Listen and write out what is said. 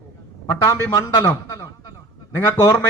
പട്ടാമ്പി മണ്ഡലം നിങ്ങൾക്ക് ഓർമ്മ.